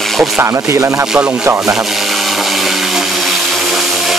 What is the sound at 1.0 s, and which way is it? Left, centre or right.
Speech, centre.